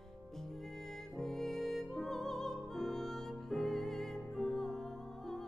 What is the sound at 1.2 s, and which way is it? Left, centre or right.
Music, centre.